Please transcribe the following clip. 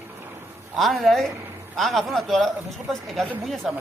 Αν δηλαδή, αν καθόμουν τώρα, θα σου πω 100 μπουνιές άμα.